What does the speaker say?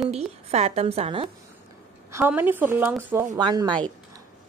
20 fathoms ആണ്. How many furlongs for 1 mile?